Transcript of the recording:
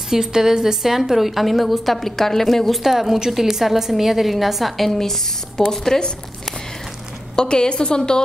Si ustedes desean, pero a mí me gusta aplicarle, me gusta mucho utilizar la semilla de linaza en mis postres. Ok, estos son todos.